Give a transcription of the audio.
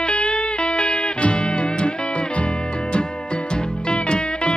(no speech)